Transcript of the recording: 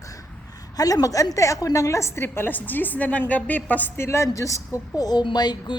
Hala, magantay ako ng last trip. Alas 10 na ng gabi. Pastilan, Diyos ko po. Oh my God.